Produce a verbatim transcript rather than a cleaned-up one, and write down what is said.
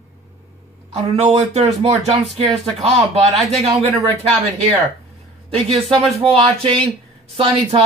I don't know if there's more jump scares to come, but I think I'm gonna recap it here. Thank you so much for watching. Sunny Talk.